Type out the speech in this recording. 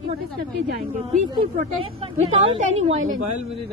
Protest करके जाएंगे, peaceful protest without any violence.